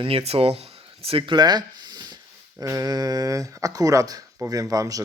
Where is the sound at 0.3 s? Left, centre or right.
Right.